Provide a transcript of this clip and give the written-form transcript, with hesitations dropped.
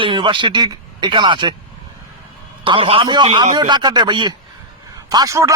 University এখানে আছে। তোমার পাসপোর্ট কি আমিও লাগবে? ঢাকাতে ভাই, পাসপোর্ট।